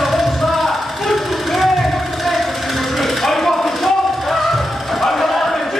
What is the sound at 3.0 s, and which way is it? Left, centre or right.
Music, centre.